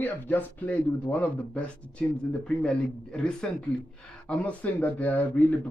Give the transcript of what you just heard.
We have just played with one of the best teams in the Premier League recently. I'm not saying that they are really.